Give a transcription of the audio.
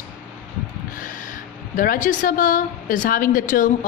The Rajya Sabha is having the term